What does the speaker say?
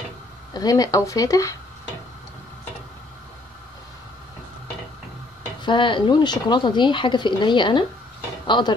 غامق أو فاتح. فلون الشوكولاتة دي حاجة في ايديا أنا أقدر.